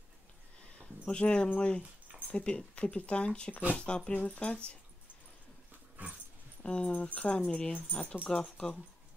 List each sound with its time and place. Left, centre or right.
1.0 s speech: centre
6.0 s dog: right
6.6 s speech: left